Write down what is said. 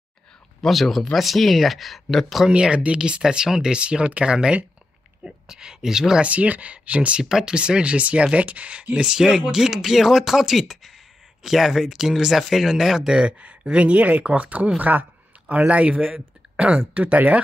Bonjour, voici notre première dégustation des sirops de caramel. Et je vous rassure, je ne suis pas tout seul, je suis avec Monsieur Geek Pierrot 38, qui nous a fait l'honneur de venir et qu'on retrouvera en live tout à l'heure.